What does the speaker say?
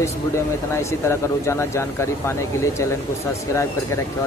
इस वीडियो में इतना। इसी तरह का रोजाना जानकारी पाने के लिए चैनल को सब्सक्राइब करके रखें।